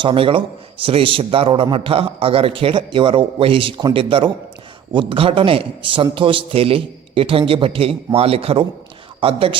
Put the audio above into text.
ಸ್ವಾಮಿಗಳು, ಶ್ರೀ ಸಿದ್ಧಾರೂಢ ಮಠ, ಅಗರಖೇಡ್ ಇವರು ವಹಿಸಿಕೊಂಡಿದ್ದರು. ಉದ್ಘಾಟನೆ ಸಂತೋಷ್ ತೇಲಿ, ಇಟಂಗಿ ಭಟ್ಟಿ ಮಾಲೀಕರು. ಅಧ್ಯಕ್ಷ.